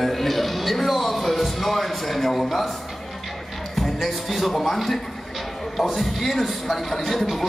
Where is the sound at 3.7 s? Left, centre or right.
Centre.